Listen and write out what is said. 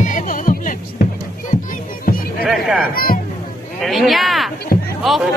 Εδώ βλέπεις. 10, 9, 8.